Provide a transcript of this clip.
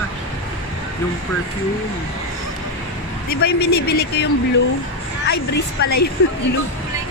Yung perfume. Di ba yung binibili ko yung blue? Ay, breeze pala yung blue.